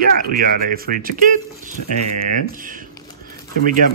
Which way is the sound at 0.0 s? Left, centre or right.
Right.